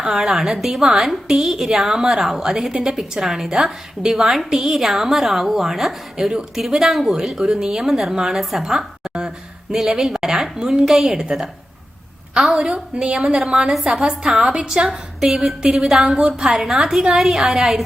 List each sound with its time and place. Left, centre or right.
0.0 s a woman's voice: centre
9.0 s a sound: centre
9.7 s a woman's voice: right